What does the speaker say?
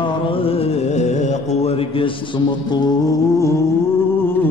Yeɛreq wergaz d tmeṭṭut.